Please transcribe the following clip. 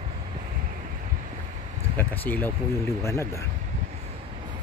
Nakakasilaw po yung liwanag ah.